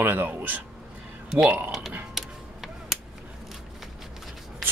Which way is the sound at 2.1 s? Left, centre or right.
Centre.